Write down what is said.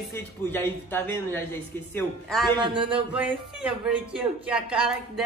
Tipo, já tá vendo? Já esqueceu? Ah, mano, eu não conhecia, porque o que a cara.